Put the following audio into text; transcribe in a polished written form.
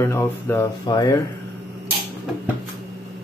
Turn off the fire.